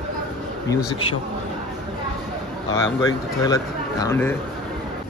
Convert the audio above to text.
Music shop. I'm going to toilet down there.